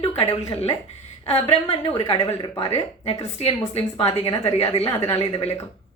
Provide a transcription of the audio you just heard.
கடவுள்களில் பிரம்மன்னு ஒரு கடவுள் இருப்பார். கிறிஸ்டியன் முஸ்லீம்ஸ் பார்த்தீங்கன்னா தெரியாது இல்லை, அதனால இந்த விளக்கம்.